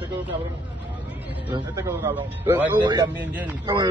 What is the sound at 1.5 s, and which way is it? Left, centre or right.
Speech, centre.